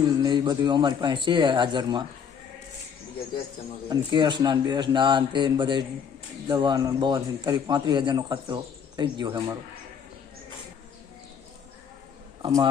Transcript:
ને એ બધું અમારી પાસે છે હાજરમાં. અને કેસના ને બેસના આ ને તે ને બધા દવાનો ને બવાનો 30-35 હજારનો ખર્ચો થઈ ગયો છે અમારો આમાં.